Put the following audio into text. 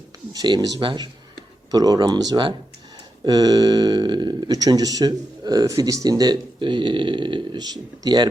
şeyimiz var, programımız var. Üçüncüsü Filistin'de diğer